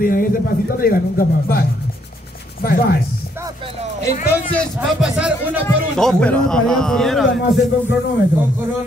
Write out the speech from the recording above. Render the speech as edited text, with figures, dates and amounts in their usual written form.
En ese pasito no llega nunca para. Bye. Bye. Entonces va a pasar una por una. Una por una, vamos a hacer con cronómetro.